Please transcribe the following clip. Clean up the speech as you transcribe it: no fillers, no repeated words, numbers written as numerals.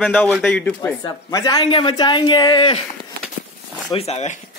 बंदा बोलता है यूट्यूब पे। मचाएंगे मचाएंगे। वही।